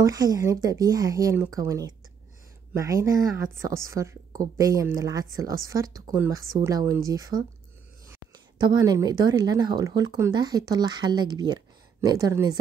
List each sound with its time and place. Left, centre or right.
0.0 s a woman's voice: centre